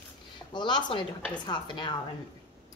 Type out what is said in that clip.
Well, the last one I did was half an hour and